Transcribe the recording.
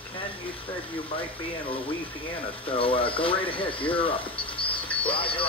Ken, you said you might be in Louisiana, so go right ahead. You're up. Roger.